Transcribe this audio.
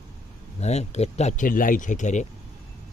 नहीं कितना चिल्लाई थे करे।